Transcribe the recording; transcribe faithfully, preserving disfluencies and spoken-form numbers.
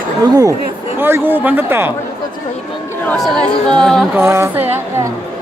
아이고, 아이고, 반갑다. 이번 길을 오셔가지고 안녕하십니까. 오셨어요. 네.